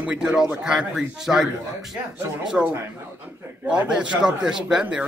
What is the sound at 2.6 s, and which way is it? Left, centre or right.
Speech, centre.